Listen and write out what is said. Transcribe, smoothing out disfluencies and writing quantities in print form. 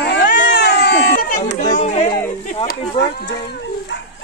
Happy birthday! Happy birthday!